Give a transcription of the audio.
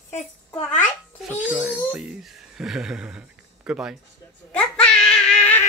Subscribe, please. Subscribe, please. Goodbye. Goodbye.